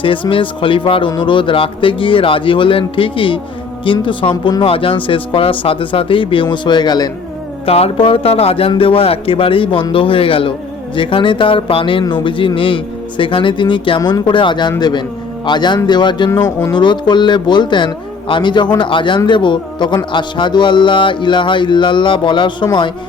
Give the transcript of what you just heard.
শেষমেশ খলিফার অনুরোধ রাখতে গিয়ে রাজি হলেন ঠিকই, কিন্তু সম্পূর্ণ আজান শেষ করার সাথে সাথেই বেহুঁশ হয়ে গেলেন। তারপর তার আজান দেওয়া একেবারেই বন্ধ হয়ে গেল। যেখানে তার প্রাণের নবীজি নেই, সেখানে তিনি কেমন করে আজান দেবেন? আজান দেওয়ার জন্য অনুরোধ করলে বলতেন, আমি যখন আজান দেব তখন আশহাদু আল্লাহ ইলাহা ইল্লাল্লাহ বলার সময়